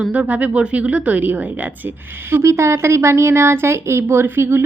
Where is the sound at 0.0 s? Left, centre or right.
Right.